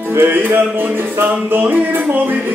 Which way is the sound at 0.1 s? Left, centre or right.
Right.